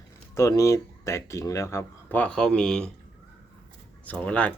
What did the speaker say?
ต้นนี้แตกกิ่งแล้วครับ เพราะเขามี สองราก